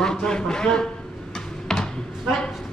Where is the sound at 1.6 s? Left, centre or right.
Centre.